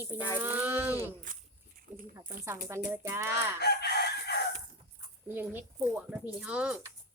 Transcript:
พี่น้อง มากินข้าวตอนเช้ากันเด้อจ้า มีอย่างเห็ดปวกเด้อพี่น้อง